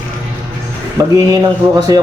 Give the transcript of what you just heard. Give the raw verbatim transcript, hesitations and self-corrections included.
Maghihinang po kasi.